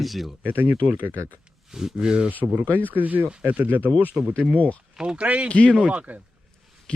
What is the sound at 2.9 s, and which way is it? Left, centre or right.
Speech, right.